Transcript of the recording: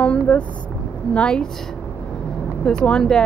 This night, this one day.